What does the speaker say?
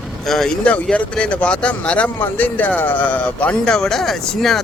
இந்த உயரத்துல இந்த பார்த்தா மரம் வந்து இந்த வண்டை விட சின்ன.